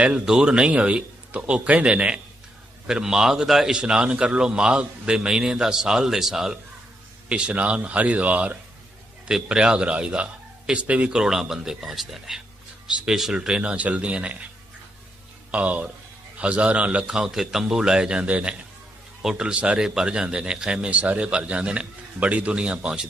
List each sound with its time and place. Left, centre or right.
0.0 s speech: centre
7.3 s speech: centre
15.5 s speech: centre